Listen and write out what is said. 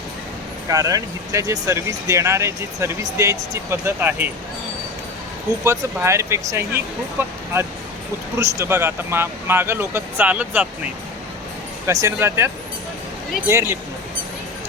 कारण इथल्या जे सर्व्हिस देणारे, जे सर्व्हिस द्यायची जी पद्धत आहे, खूपच बाहेरपेक्षाही खूप उत्कृष्ट. बघा आता मागं लोक चालत जात नाहीत, कशाने जातात? एअरलिफ्टमध्ये.